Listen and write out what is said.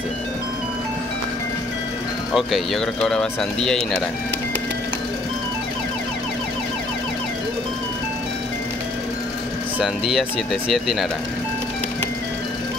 Ok, yo creo que ahora va sandía y naranja. Sandía 7-7 y naranja.